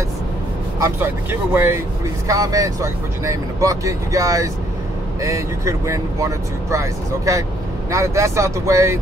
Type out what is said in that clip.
I'm sorry, the giveaway, please comment so I can put your name in the bucket, you guys, and you could win one or two prizes, okay? Now that that's out the way,